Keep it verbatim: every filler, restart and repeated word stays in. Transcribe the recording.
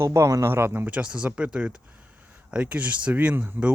Столбам виноградним, бо часто запитують, а який же ж це він,